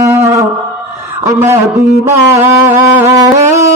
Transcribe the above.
Medina.